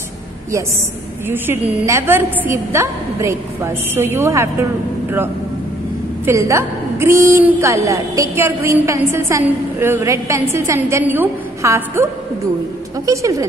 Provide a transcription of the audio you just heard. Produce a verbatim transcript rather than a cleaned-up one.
Yes, you should never skip the breakfast. So you have to draw, fill the green color. Take your green pencils and uh, red pencils and then you have to do it. Okay, children.